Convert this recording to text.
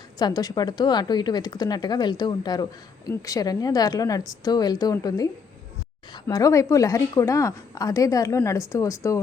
సంతోషపడుతూ అటు ఇటు వెతుకుతున్నట్టుగా వెళ్తూ ఉంటారు. ఇంక శరణ్య దారిలో నడుస్తూ వెళ్తూ ఉంటుంది. మరోవైపు లహరి కూడా అదే దారిలో నడుస్తూ వస్తూ.